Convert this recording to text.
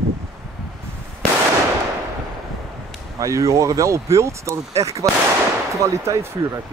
Maar jullie horen wel op beeld dat het echt kwaliteit vuurwerk is.